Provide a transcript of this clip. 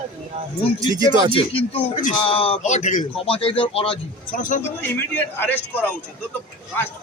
ঠিকই তো আছে। কিন্তু ক্ষমা চাইতে অরাজি। ইমিডিয়েট অ্যারেস্ট করা উচিত। তো।